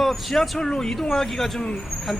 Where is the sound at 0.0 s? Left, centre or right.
Centre.